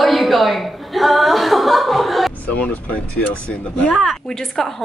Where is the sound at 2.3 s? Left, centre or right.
Left.